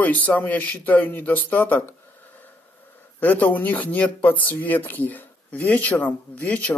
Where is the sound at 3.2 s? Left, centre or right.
Left.